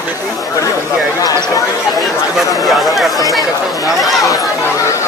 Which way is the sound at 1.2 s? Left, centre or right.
Left.